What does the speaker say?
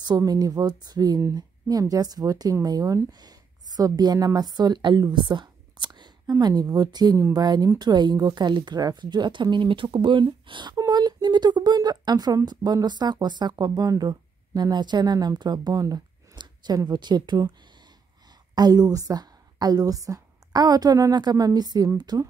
So many votes win. Me, I'm just voting my own. So Biana Masol Alusa. Ama nivotie nyumbani mtu wa Ingo Khaligraph. Juu hata mi nimetoka Bondo. Omolo, nimetoka Bondo. I'm from Bondo Sakwa, Sakwa Bondo. Na naachana na mtu wa Bondo. Acha nivotie tu Alusa, Alusa. Hao watu wanaona kama mi si mtu.